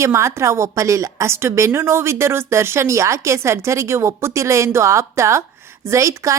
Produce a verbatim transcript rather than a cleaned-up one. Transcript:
ಮಾತ್ರ ಒಪ್ಪಲಿಲ್ಲ. ಅಷ್ಟು ಬೆನ್ನು ನೋವಿದ್ದರೂ ದರ್ಶನ್ ಯಾಕೆ ಸರ್ಜರಿಗೆ ಒಪ್ಪುತ್ತಿಲ್ಲ ಎಂದು ಆಪ್ತ ಜೈದ್ ಖಾನ್.